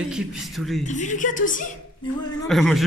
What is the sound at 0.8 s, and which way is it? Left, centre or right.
Speech, left.